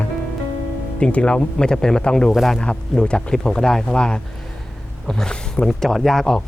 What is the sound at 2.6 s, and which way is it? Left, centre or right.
Speech, left.